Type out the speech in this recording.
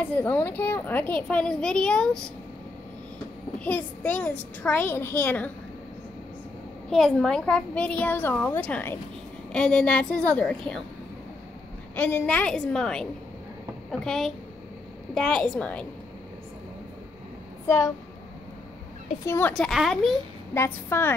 Has his own account. I can't find his videos. His thing is Trey and Hannah. He has Minecraft videos all the time. And then that's his other account. And then that is mine. Okay? That is mine. So, if you want to add me, that's fine.